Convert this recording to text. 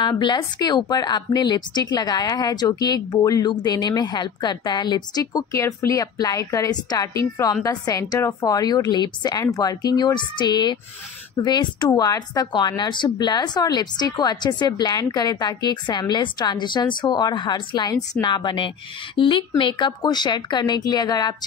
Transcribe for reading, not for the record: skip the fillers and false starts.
Blush के ऊपर आपने लिपस्टिक लगाया है जो कि एक बोल्ड लुक देने में हेल्प करता है। लिपस्टिक को केयरफुली अप्लाई करें starting from the centre of for your lips and working your ways towards the corners. Blush और लिपस्टिक को अच्छे से ब्लेंड करें ताकि एक सेमलेस ट्रांजिशंस हो और हार्श लाइंस ना बने। लिप मेकअप को सेट करने के लिए अगर आप